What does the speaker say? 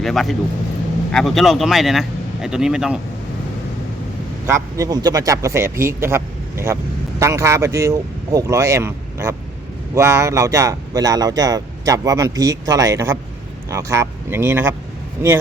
เลยวัดให้ดู ผมจะลองตัวใหม่เลยนะไอ้ตัวนี้ไม่ต้อง ครับนี่ผมจะมาจับกระแส peak นะครับนะครับ ตั้งค่าไปที่600 แอมป์นะครับ ว่าเราจะเวลาเราจะจับว่ามัน peak เท่าไหร่นะครับเอาครับ อย่างนี้นะครับเนี่ย